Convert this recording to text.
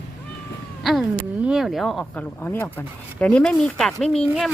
เงี้ยวเดี๋ยวเอาออกก่อนลูกเอานี่ออกก่อน เดี๋ยวนี้ไม่มีกัดไม่มีแง่ม